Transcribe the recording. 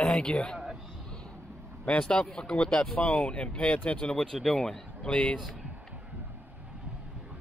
Thank you. Man, stop fucking with that phone and pay attention to what you're doing, please.